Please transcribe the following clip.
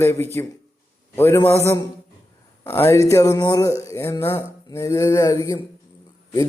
ലഭിക്കും. ഒരു മാസം 1600 എന്ന നിലയിലായിരിക്കും.